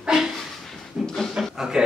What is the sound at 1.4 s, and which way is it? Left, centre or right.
Chuckle, centre.